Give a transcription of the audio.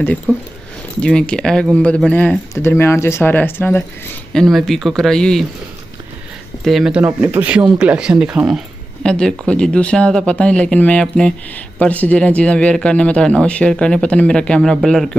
دیکھو، جیویں کہ ایہہ گنبد بنیا ہے تے درمیان چ سارا اس طرح دا، ایہنوں میں پیکو کرائی ہوئی۔ تے میں تہانوں اپنی پرفیوم کلیکشن دکھاواں۔ ایہہ دیکھو جی، دوسریاں دا تاں پتہ نہیں، لیکن میں اپنے پرس جیہڑیاں چیزاں ویئر کرنے، میں تہاڈے نال اوہ شیئر کرنی۔ پتہ نہیں میرا کیمرہ بلر کیوں۔